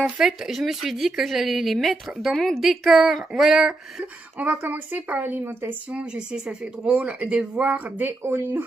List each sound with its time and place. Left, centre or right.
0.2 s a woman's voice: centre
4.6 s speech: right
5.9 s speech: right
8.2 s speech: right